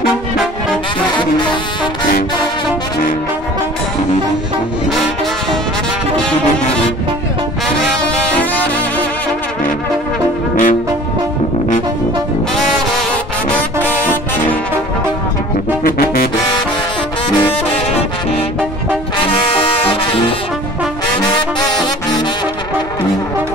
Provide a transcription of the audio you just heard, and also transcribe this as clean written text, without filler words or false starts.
(no speech)